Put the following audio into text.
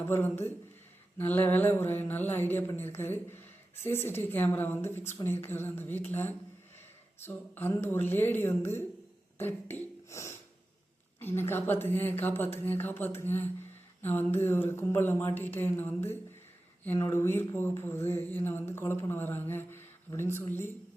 நபர் வந்து நல்ல வேளை ஒரு நல்ல ஐடியா பண்ணியிருக்காரு. சிசிடிவி கேமரா வந்து ஃபிக்ஸ் பண்ணியிருக்காரு அந்த வீட்டில். ஸோ அந்த ஒரு லேடி வந்து தட்டி, என்னை காப்பாற்றுங்க காப்பாற்றுங்க காப்பாற்றுங்க, நான் வந்து ஒரு கும்பலில் மாட்டிக்கிட்டேன், என்னை வந்து என்னோடய உயிர் போக போகுது, என்னை வந்து கொலை பண்ண வராங்க அப்படின்னு சொல்லி.